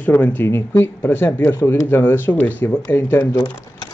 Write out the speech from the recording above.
Strumentini. Qui per esempio io sto utilizzando adesso questi e intendo